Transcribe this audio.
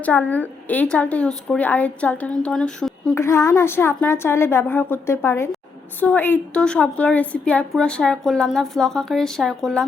এই চালটা ইউজ করি, আর এই চালটা কিন্তু অনেক সুন্দর ঘ্রাণ আসে, আপনারা চাইলে ব্যবহার করতে পারেন। সো এই তো সবগুলো রেসিপি আর পুরো শেয়ার করলাম না, ভ্লগ আকারে শেয়ার করলাম।